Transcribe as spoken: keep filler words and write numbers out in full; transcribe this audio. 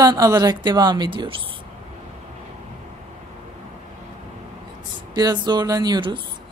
Alarak devam ediyoruz. Evet, biraz zorlanıyoruz.